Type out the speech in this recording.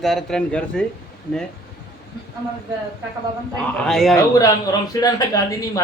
તારે ત્રણ ઘર છે ને. અમારા કાકા બાબાને. હા. રામસીડાના ગાદીની.